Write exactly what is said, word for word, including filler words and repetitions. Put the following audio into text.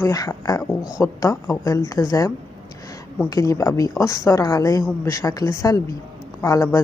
يحققوا خطة أو التزام ممكن يبقى بيأثر عليهم بشكل سلبي وعلى.